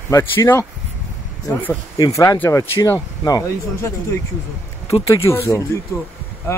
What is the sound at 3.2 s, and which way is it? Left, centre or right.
Speech, left.